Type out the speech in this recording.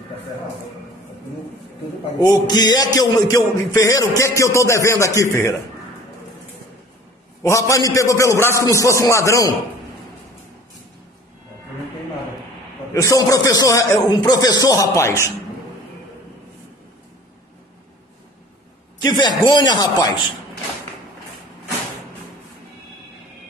O que é que eu Ferreira, o que é que eu tô devendo aqui, Ferreira? O rapaz me pegou pelo braço como se fosse um ladrão. Eu sou um professor, rapaz. Que vergonha, rapaz.